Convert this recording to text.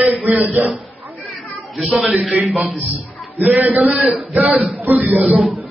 Je suis en train de créer une banque ici.